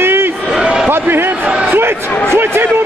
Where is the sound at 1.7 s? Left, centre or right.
Right.